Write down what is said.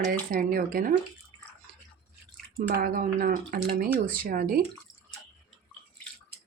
పడేసేయండి, ఓకేనా? బాగా ఉన్న అల్లమే యూస్ చేయాలి.